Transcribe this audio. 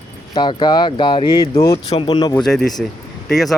টাকা, গাড়ি, দুধ সম্পূর্ণ বুঝাই দিছে। ঠিক আছে।